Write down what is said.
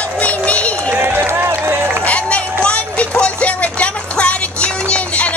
We need. And they won because they're a democratic union and